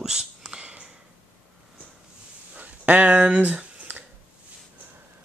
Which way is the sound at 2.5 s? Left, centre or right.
Right.